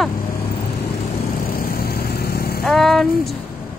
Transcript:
And